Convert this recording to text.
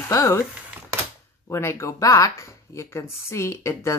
Both. When I go back, you can see it does.